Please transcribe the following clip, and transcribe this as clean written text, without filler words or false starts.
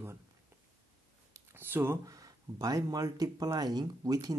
So by multiplying within